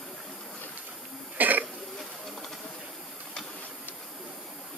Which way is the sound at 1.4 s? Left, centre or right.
Right.